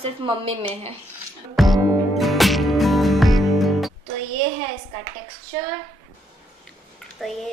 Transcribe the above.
सिर्फ मम्मी में है। तो ये है इसका टेक्सचर। तो ये।